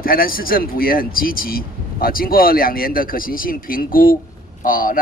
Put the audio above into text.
台南市政府也很积极啊，经过2年的可行性评估啊，那。